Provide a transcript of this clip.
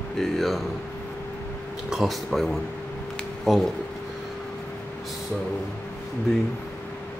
A cost by 1, all of it. So being